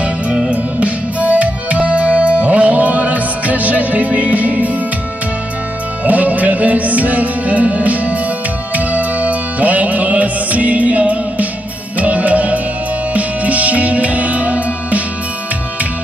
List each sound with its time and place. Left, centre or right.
0.0 s music: right
6.0 s music: right